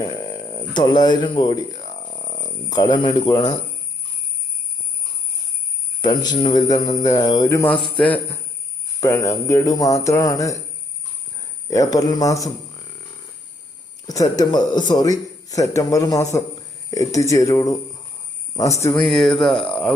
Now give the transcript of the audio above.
900 കോടി കടമെടുക്കുകയാണ് പെൻഷൻ വിതരണത്തിന്. ഒരു മാസത്തെ ഗഡു മാത്രമാണ് ഏപ്രിൽ മാസം, സെപ്റ്റംബർ മാസം എത്തിച്ചേരുള്ളൂ. മസ്റ്ററിങ് ചെയ്ത.